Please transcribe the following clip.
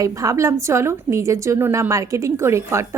তাই ভাবলাম চলো নিজের জন্য না মার্কেটিং করে কর্তা।